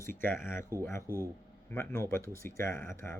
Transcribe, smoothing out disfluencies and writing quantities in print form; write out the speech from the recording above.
Sikā āgū āgū manopadūsikā, athāgū.